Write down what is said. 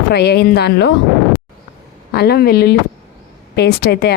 Fry అయిన దానిలో అల్లం వెల్లుల్లి పేస్ట్ అయితే.